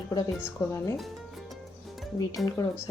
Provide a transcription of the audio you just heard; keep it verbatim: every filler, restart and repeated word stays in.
కూడా వేసుకోవాలి. వీటిని కూడా ఒకసారి.